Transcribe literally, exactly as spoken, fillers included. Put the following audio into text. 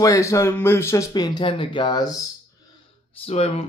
Way it's no move's just be intended, guys. This is the way.